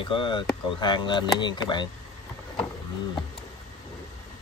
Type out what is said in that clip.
Có cầu thang lên nữa nha các bạn.